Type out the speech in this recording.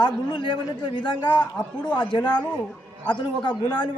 ఆ గుళ్ళు లేవనెత్తిన విధంగా అప్పుడు ఆ జనాలు అతను ఒక గుణాన్ని.